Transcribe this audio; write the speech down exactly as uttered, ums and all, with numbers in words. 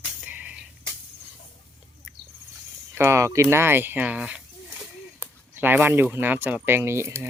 ก็กินได้อ่า หลายวันอยู่นะครับสำหรับแปลงนี้